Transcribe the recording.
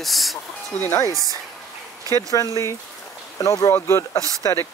It's really nice. Kid friendly and overall good aesthetic.